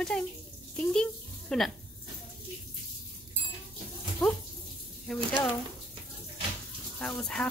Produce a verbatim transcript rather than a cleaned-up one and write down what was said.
Time. Ding ding. Tuna. Oh, here we go. That was half.